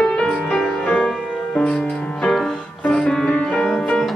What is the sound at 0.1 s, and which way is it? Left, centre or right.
Music, centre.